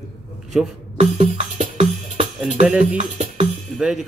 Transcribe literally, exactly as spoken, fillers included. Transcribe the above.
شوف البلدي البلدي.